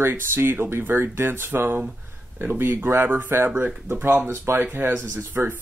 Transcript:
Great seat. It'll be very dense foam. It'll be grabber fabric. The problem this bike has is it's very